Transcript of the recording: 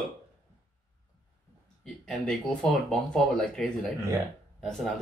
And they go forward, bomb forward like crazy, right? Yeah. That's another.